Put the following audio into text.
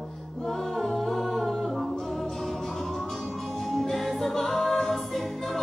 Незабаром всіх.